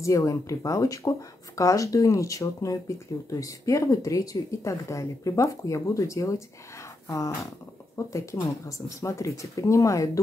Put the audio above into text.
Делаем прибавочку в каждую нечетную петлю, то есть в первую, третью и так далее. Прибавку я буду делать вот таким образом. Смотрите, поднимаю.